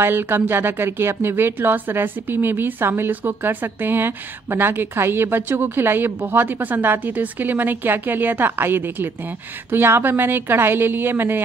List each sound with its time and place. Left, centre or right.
0.0 s speech: right